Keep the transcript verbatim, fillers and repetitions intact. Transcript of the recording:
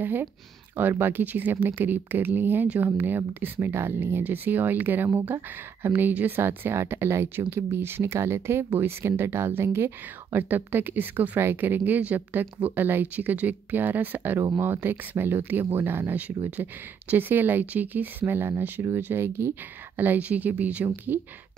है और बाकी चीज़ें अपने करीब कर ली हैं जो हमने अब इसमें डालनी है। जैसे ही ऑयल गर्म होगा, हमने ये जो सात से आठ इलायचियों के बीज निकाले थे वो इसके अंदर डाल देंगे और तब तक इसको फ्राई करेंगे जब तक वो इलायची का जो एक प्यारा सा अरोमा होता है, एक स्मेल होती है, वो ना आना शुरू हो जाए। जैसे इलायची की स्मेल आना शुरू हो जाएगी इलायची के बीजों की,